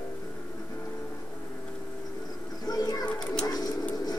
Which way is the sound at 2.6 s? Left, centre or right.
Left.